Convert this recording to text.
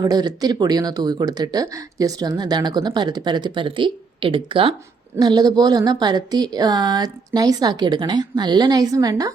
അവിടെ ഒരിത്തിരി പൊടിയൊന്ന് തൂവി കൊടുത്തിട്ട് ജസ്റ്റ് ഒന്ന് ഇതണക്കൊന്ന് പരത്തി പരത്തി പരത്തി എടുക്കുക. നല്ലതുപോലെ ഒന്ന് പരത്തി നൈസാക്കി എടുക്കണേ. നല്ല നൈസും വേണ്ട,